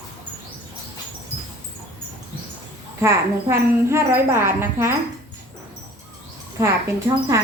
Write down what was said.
ค่ะ 1,500 บาทนะคะ ค่ะเป็นช่องทาง